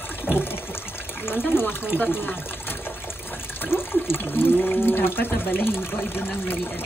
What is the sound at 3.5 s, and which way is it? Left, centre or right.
Speech, left.